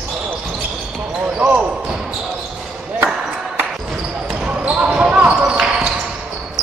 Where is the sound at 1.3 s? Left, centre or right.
Right.